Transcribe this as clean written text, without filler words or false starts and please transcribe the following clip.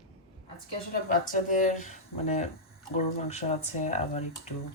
আজকে আসলে বাচ্চাদের মানে গরুর মাংস আছে, আবার একটু।